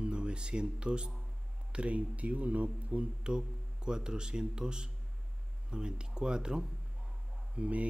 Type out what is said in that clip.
931.494.